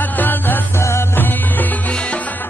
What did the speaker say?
کله صبرېږي.